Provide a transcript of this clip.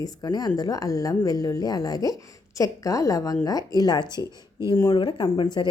తీసుకొని అందులో అల్లం, వెల్లుల్లి, అలాగే చెక్క, లవంగ, ఇలాచి ఈ మూడు కూడా కంపల్సరీ.